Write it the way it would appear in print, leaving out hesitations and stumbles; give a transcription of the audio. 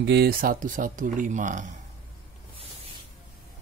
G115.